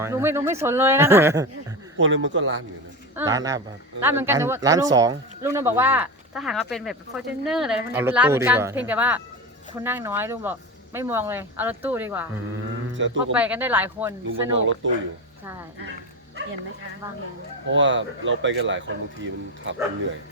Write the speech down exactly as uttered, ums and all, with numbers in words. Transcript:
ลุงไม่ลุงไม่สนเลยนะ พวกนั้นมันก็ล้านอยู่นะ เออ ล้าน up ครับ ร้านเหมือนกันแต่ว่า ล้านสอง ลุงน่ะบอกว่าถ้าหากว่าเป็นแบบฟอร์จูเนอร์อะไรพวกนี้ เอารถ เป็นร้านเหมือนกัน ตู้ดีกว่า เพียงแต่ว่าคนนั่งน้อยลุงบอกไม่มองเลยเอารถตู้ดีกว่า อืม เสือตู้ก็ เพราะไปกันได้หลายคน ลุงก็มอง สนุก รถตู้อยู่ ใช่ เห็นไหมคะ ว่างั้น เพราะว่าเราไปกันหลายคนบางทีมันขับมันเหนื่อย